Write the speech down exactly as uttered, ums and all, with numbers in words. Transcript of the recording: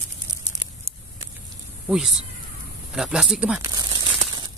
Wih, ada plastik teman.